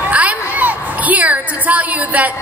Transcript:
I'm here to tell you that.